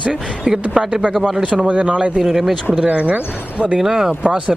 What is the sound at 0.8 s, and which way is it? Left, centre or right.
Speech, centre.